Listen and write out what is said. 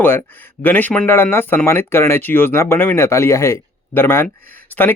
गणेश मंडळांना सन्मानित करण्याची योजना बनविण्यात आली आहे. दरम्यान स्थानिक.